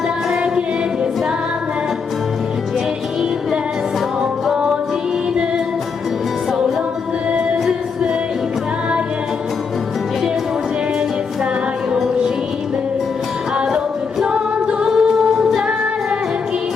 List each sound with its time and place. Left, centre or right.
14.3 s a capella: right